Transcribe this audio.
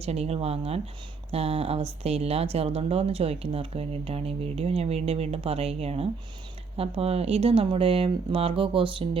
ചെടികൾ വാങ്ങാൻ അവസ്ഥയില്ല, ചെറുതുണ്ടോ എന്ന് ചോദിക്കുന്നവർക്ക് വേണ്ടിയിട്ടാണ് ഈ വീഡിയോ. ഞാൻ വീണ്ടും വീണ്ടും പറയുകയാണ്. അപ്പോൾ ഇത് നമ്മുടെ മാർഗോ കോസ്റ്റിന്റെ.